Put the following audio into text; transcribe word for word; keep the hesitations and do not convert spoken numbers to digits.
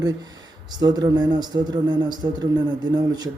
స్తోత్రం నైనా, స్తోత్రం నైనా, స్తోత్రం నైనా. దినములు చెడ్డ.